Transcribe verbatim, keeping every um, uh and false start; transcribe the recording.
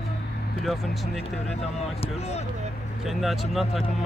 Playoff'un içinde ilk devreyi tamamlamak istiyoruz. Kendi açımdan takımım